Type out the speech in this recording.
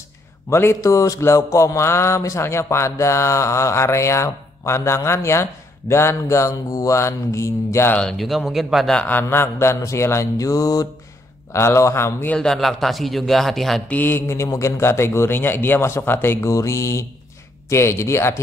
melitus, glaukoma misalnya pada area pandangan ya, dan gangguan ginjal juga mungkin pada anak dan usia lanjut. Kalau hamil dan laktasi juga hati-hati, ini mungkin kategorinya dia masuk kategori C. Jadi